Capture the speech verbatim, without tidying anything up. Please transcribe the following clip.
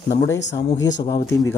നമ്മുടെ സാമൂഹിക സ്വഭാവത്തെയും.